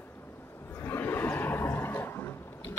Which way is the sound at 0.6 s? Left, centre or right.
Left.